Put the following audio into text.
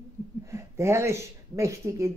Der Herr ist mächtig in